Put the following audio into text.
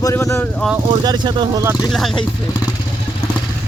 পরিমাণে ওর গাড়ির সাথে হোলাটি লাগাইছে।